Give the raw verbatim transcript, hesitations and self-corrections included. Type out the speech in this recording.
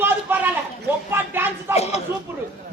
அது பரவாயில்ல, ஒப்பா டான்ஸ் தான் இன்னும் சூப்பர்.